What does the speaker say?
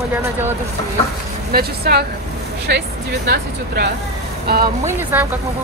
Лена делает дождевик. На часах 6:19 утра. Мы не знаем, как мы будем.